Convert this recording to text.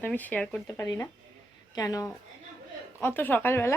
আমি শেয়ার করতে পারি না, কেন অত সকালবেলা।